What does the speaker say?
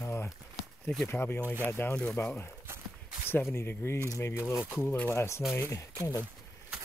I think it probably only got down to about 70 degrees, maybe a little cooler last night. Kind of.